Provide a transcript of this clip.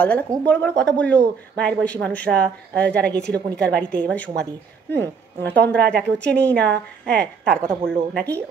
সকালবেলা খুব বড় বড় কথা বললো মায়ের বয়সী মানুষরা, যারা গেছিলো কণিকার বাড়িতে, মানে সমাধি, তন্দ্রা যাকে ও চেনেই না, হ্যাঁ, তার কথা বললো নাকি।